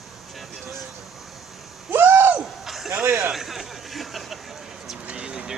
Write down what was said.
Woo! Hell yeah! It's really dirty.